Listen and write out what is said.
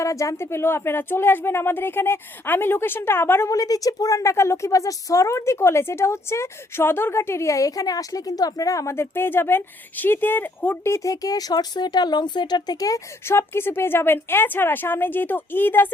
তারা জানতে পেলো, আপনারা চলে আসবেন আমাদের এখানে। আমি লোকেশনটা আবারও বলে দিচ্ছি, পুরান ঢাকা লক্ষ্মীবাজার সরোয়ার্দী কলেজ, এটা হচ্ছে সদরঘাট এরিয়া। এখানে আসলে কিন্তু আপনারা আমাদের পেয়ে যাবেন। শীতের হুডি থেকে short sweater, long sweater থেকে সব কিছু পেয়ে যাবেন। এছাড়া সামনে যেহেতু ঈদ আছে,